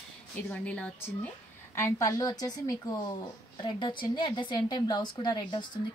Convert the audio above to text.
ఇదిగోండి ఇలా వచ్చింది. అండ్ పళ్ళు వచ్చేసి మీకు రెడ్ వచ్చింది. At the same time blouse కూడా రెడ్ వస్తుంది.